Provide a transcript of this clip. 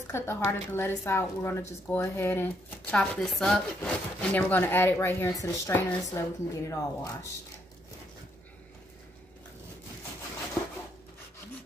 Cut the heart of the lettuce out. We're going to just go ahead and chop this up, and then we're going to add it right here into the strainer so that we can get it all washed.